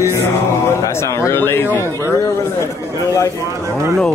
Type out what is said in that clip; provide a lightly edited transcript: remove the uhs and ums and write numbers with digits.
That sound real lazy. You don't like it? I don't know.